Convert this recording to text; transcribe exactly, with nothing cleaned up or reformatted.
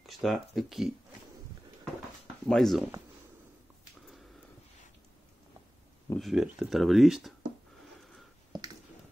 Que está aqui. Mais um. Vamos ver, tentar abrir isto.